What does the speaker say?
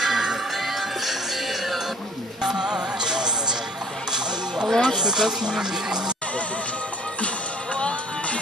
Loše, pesmu.